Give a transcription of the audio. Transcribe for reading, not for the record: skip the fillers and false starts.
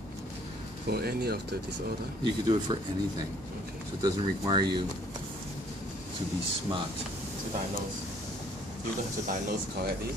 For any of the disorder? You could do it for anything. Okay. So it doesn't require you to be smart. To diagnose. You don't have to diagnose correctly.